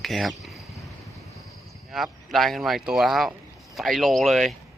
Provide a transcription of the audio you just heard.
เคครับ ครับ ได้ขึ้นมาอีกตัวแล้วไซโลเลย